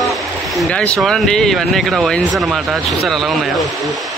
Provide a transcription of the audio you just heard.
Guys చూడండి, ఇవన్నీ ఇక్కడ వైన్స్ అనమాట. చూసారు ఎలా ఉన్నాయో.